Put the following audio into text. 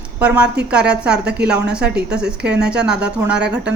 परमार्थिक कार्यात सार्थकी लावण्यासाठी तसेच खेळण्याच्या नादात होणाऱ्या घटना.